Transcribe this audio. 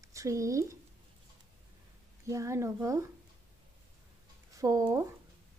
3, yarn over, 4.